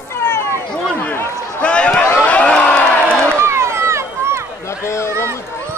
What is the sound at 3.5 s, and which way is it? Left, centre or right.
Run, right.